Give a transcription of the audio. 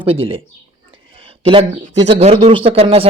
दिले. तिला तिचं घर दुरुस्त करण्यासाठी.